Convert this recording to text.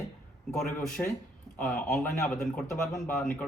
ঘরে বসে অনলাইনে আবেদন করতে পারবেন বা নিকট।